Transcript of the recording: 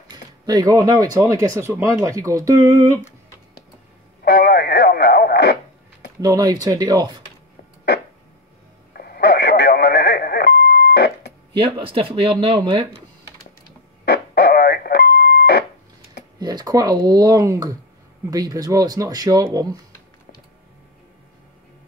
There you go, now it's on. I guess that's what mine's like. It goes doop. Alright, is it on now? No, now you've turned it off. That should be on then, is it? Yep, that's definitely on now, mate. Alright. Yeah, it's quite a long beep as well. It's not a short one.